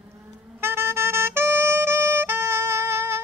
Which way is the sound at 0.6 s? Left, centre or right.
Right.